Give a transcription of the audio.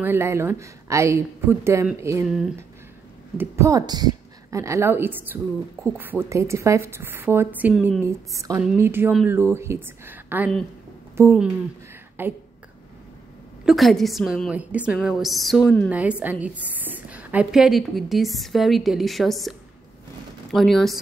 Nylon, I put them in the pot and allow it to cook for 35 to 40 minutes on medium low heat, and boom, I look at this moimoi. This moimoi was so nice, and I paired it with this very delicious onion.